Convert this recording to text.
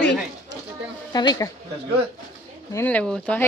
Está rica. Miren, le gustó a.